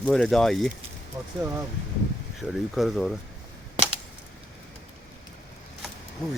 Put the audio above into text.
Böyle daha iyi. Baksana abi. Şöyle yukarı doğru. Bu.